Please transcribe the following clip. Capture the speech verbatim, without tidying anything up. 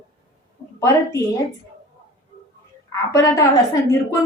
परत तेच आपण आता असं निरखून.